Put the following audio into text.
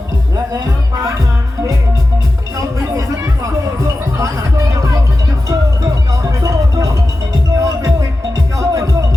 และแล้วปานัน ยอมเป็นเมียฉันดีกว่า ปาหนันยอมเป็นยอมเป็นยอมเป็น